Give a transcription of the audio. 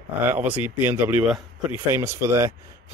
Obviously BMW are pretty famous for their